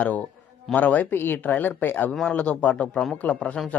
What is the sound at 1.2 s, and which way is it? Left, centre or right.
Speech, left.